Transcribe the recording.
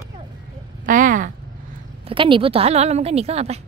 Pais, pais kab nim puag tom los los mas kab nim koj pais.